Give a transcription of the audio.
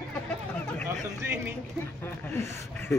आप समझे ही नहीं।